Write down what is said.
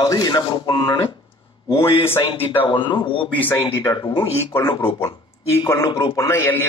அதாவது என்ன ப்ரூவ் பண்ணணும்னு, OA sine theta ஒன்னும் OP sine theta டூவும் ஈக்குவல்னு ப்ரூவ் பண்ணணும். ஈக்குவல்னு ப்ரூவ் பண்ணா எல்ஏ.